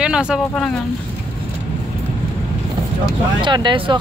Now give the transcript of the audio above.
Nó sao bao nhiêu ngàn? Chọn đây.